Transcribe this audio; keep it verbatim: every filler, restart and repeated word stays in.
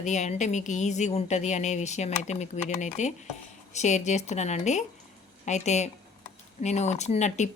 అంటే మీకు ఈజీగా ఉంటుంది అనే విషయం అయితే మీకు వీడియోని అయితే షేర్ చేస్తున్నానండి. అయితే నేను చిన్న టిప్.